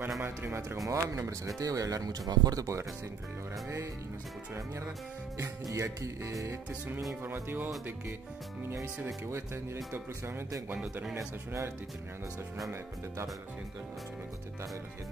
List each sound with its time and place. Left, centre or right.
0.2 s speech: right
0.8 s music: right
1.6 s speech: right
5.4 s music: right
7.4 s speech: right
11.1 s music: right